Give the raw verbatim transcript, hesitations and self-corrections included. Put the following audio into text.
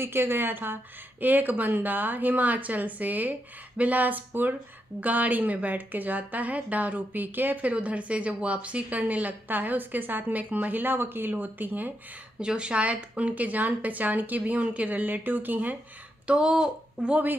के गया था। एक बंदा हिमाचल से बिलासपुर गाड़ी में बैठ के जाता है दारू पी के, फिर उधर से जब वापसी करने लगता है, उसके साथ में एक महिला वकील होती हैं जो शायद उनके जान पहचान की भी, उनके रिलेटिव की हैं, तो वो भी।